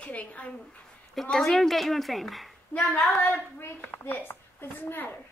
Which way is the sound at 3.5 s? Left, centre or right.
Left.